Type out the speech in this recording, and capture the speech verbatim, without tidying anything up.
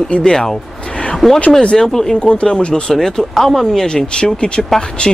Ideal. Um ótimo exemplo encontramos no soneto Alma Minha Gentil que Te Partiste.